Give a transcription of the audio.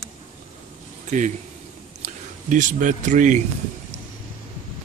Okay, this battery.